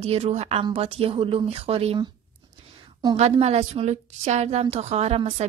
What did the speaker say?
روح اموات یه هلو می‌خوریم. اونقدر ملچ ملوچ کردم تا خواهرم عصبی.